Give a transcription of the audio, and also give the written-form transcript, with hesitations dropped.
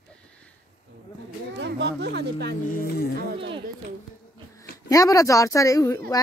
यहाँबाट झर्छ अरे।